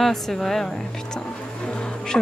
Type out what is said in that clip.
Ah, c'est vrai, ouais, putain. Je